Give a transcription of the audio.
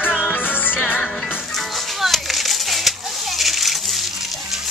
Across the sky.